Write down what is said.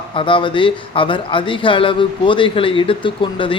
அதாவது அவர் அதிக அளவு போதைகளை எடுத்துக்கொண்டதின்.